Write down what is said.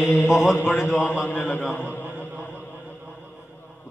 बहुत बड़ी दुआ मांगने लगा हूँ।